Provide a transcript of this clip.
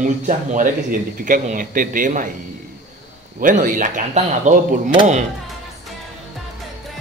Muchas mujeres que se identifican con este tema y bueno, y la cantan a todo pulmón.